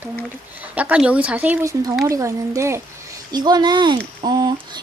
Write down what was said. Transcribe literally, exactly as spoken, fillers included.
덩어리. 약간 여기 자세히 보시면 덩어리가 있는데 이거는 어.